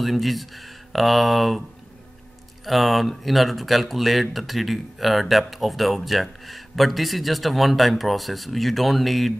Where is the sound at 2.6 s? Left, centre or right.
Centre.